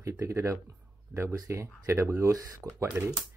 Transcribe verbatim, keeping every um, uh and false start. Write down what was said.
Filter kita dah dah bersih eh. Saya dah berus kuat-kuat tadi.